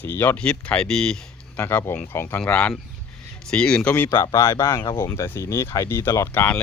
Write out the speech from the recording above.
สียอดฮิตขายดีนะครับผมของทางร้าน สีอื่นก็มีประปรายบ้างครับผมแต่สีนี้ขายดีตลอดกาลเลย